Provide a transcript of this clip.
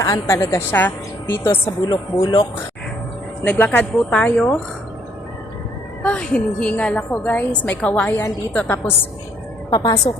Saan talaga siya dito sa Bulok-Bulok. Naglakad po tayo. Ah, hinihingal ako, guys. May kawayan dito tapos papasok.